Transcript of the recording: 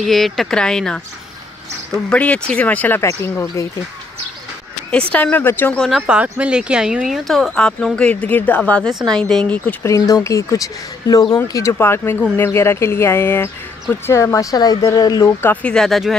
ये टकराए ना। तो बड़ी अच्छी सी माशाल्लाह पैकिंग हो गई थी। इस टाइम मैं बच्चों को ना पार्क में लेके आई हुई हूँ, तो आप लोगों को इर्द गिर्द आवाज़ें सुनाई देंगी, कुछ परिंदों की, कुछ लोगों की जो पार्क में घूमने वगैरह के लिए आए हैं, कुछ माशाल्लाह इधर लोग काफ़ी ज़्यादा जो है।